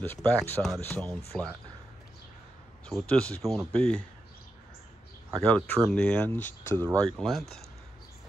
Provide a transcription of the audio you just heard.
This back side is sawn flat. So what this is going to be, I got to trim the ends to the right length.